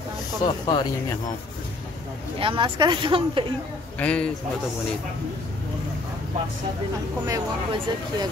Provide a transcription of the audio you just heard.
Só farinha, minha irmão. É a máscara também. Eita, como tá bonito. Vamos comer alguma coisa aqui agora.